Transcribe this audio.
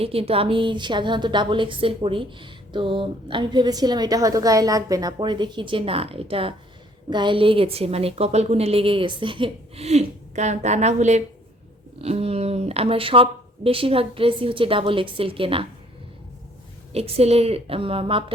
কিন্তু আমি সাধারণত ডাবল এক্সেল পরি। তো আমি ভেবেছিলাম এটা হয়তো গায়ে লাগবে না, পরে দেখি যে না, এটা গায়ে লেগেছে, মানে কপাল গুনে লেগে গেছে। কারণ তা না হলে আমার সব বেশিরভাগ ড্রেসই হচ্ছে ডাবল এক্সেল কেনা, এক্সেলের মাপটা।